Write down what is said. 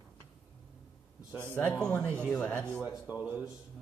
The second one is US. US dollars.